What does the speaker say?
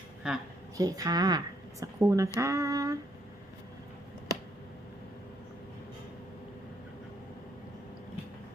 ค่ะ โอเคค่ะ สักครู่นะคะ